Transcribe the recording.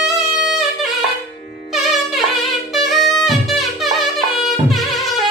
(no speech)